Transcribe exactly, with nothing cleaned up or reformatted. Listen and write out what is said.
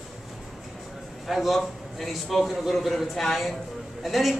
I looked, and he spoke in a little bit of Italian. And then he